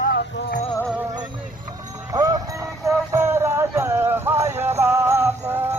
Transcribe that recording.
होती राज माय बाप.